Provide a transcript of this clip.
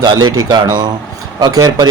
झाले ठिकाण. अखेर.